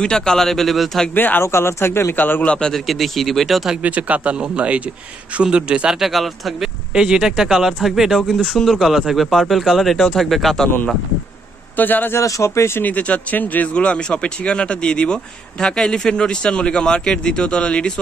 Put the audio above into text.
দুইটা colour available থাকবে, আরও কালার থাকবে, আমি কালারগুলো আপনাদেরকে দেখিয়ে দিব। এটাও থাকবে হচ্ছে কাতান ওড়না, এই যে সুন্দর ড্রেস। আরেকটা কালার থাকবে, এই যে এটা একটা কালার থাকবে, এটাও কিন্তু সুন্দর কালার থাকবে, পার্পেল কালার, এটাও থাকবে কাতান ওড়না। তো যারা যারা শপে এসে নিতে চাচ্ছেন ড্রেসগুলো, আমি শপের ঠিকানাটা দিয়ে দিব। Dhaka Elephant Road, Eastern Mallika Market, দ্বিতীয় তলা, লেডিস।